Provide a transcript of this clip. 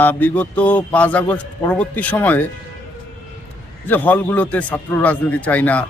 বিগত 5 আগস্ট পরবর্তী সময়ে যে হলগুলোতে ছাত্র রাজনীতি চাই না।